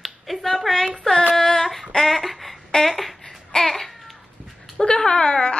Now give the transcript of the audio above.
It's a prank, sir. Look at her.